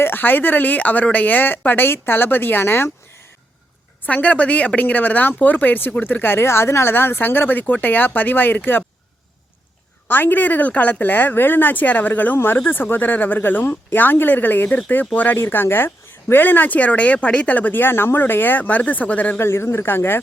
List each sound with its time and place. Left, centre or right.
0.0 s speech: left
4.0 s speech: left
10.1 s speech: left
19.4 s speech: left